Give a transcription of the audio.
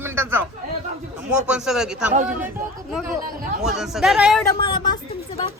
मिनिटात जाऊ. मोपन सगळं की थांब. मोजन सगळं. जरा एवढं मला बास, तुमचं बाकी.